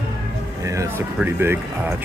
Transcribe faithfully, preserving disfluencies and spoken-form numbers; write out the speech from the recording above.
And it's a pretty big uh,